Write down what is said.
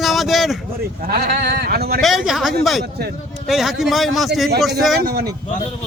আমাদের এই যে হাকিম ভাই, এই হাকিম ভাই মাছটি হিট করছেন।